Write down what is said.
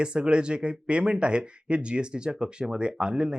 हे सगळे जे काही पेमेंट आहेत हे जीएसटीच्या कक्षेमध्ये आणलेले नाही.